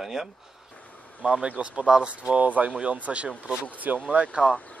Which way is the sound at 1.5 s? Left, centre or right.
Right.